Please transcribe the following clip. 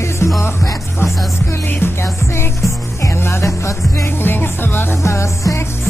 Små stjärtgossar skulle idka sex. En hade fått trängning så var det bara sex.